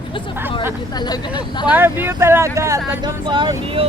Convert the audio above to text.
Sa Fairview talaga. Fairview talaga. Taga Fairview.